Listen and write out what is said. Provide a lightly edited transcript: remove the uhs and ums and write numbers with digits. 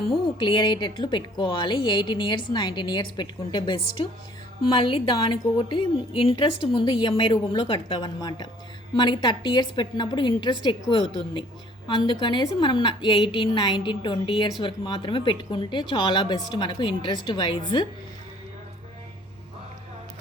Clear అయ్యేటట్లు పెట్టుకోవాలి. 18 years, 19 years పెట్టుకుంటే best. మళ్ళీ దానికి ఒకటి ఇంట్రెస్ట్ ముందు ఈఎంఐ రూపంలో కడతామన్నమాట. మనకి 30 ఇయర్స్ పెట్టినప్పుడు ఇంట్రెస్ట్ ఎక్కువ అవుతుంది. అందుకనేసి మనం 18, 19, 20 ఇయర్స్ వరకు మాత్రమే పెట్టుకుంటే చాలా బెస్ట్ మనకు ఇంట్రెస్ట్ వైజ్.